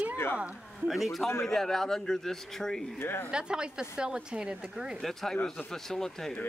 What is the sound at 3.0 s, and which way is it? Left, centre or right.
Speech, left.